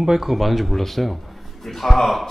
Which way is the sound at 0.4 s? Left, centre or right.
Centre.